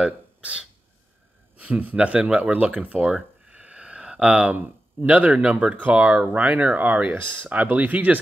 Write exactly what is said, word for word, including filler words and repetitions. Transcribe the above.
Nothing what we're looking for. Um, another numbered car, Reiner Arias. I believe he just